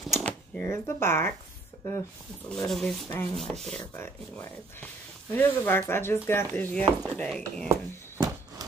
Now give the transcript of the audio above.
Here's the box. Ugh, it's a little bit stained right there, but anyways. So here's the box. I just got this yesterday and